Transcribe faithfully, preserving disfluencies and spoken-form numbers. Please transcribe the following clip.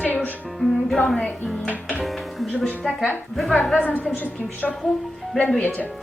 Już mm, glony i grzyby shiitake. Wywar razem z tym wszystkim w środku blendujecie.